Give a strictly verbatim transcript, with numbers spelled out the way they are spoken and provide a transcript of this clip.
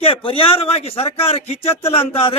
ಪರಿಹಾರವಾಗಿ ಸರ್ಕಾರ ಕಿಚ್ಚತ್ತಲ್ಲ ಅಂತ ಆದ್ರೆ.